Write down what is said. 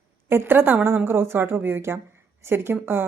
എത്ര തവണ നമുക്ക് റോസ് വാട്ടർ ഉപയോഗിക്കാം? ശരിക്കും.